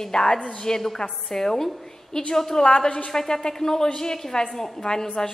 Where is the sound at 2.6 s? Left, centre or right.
Left.